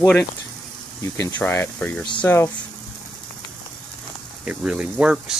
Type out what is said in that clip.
Wouldn't. You can try it for yourself. It really works.